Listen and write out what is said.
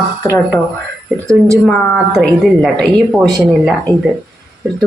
മാത്രം കേട്ടോ, ഒരു തുഞ്ച് മാത്രം. ഇതില്ല കേട്ടോ, ഈ പോർഷൻ ഇല്ല, ഇത് ഒരു.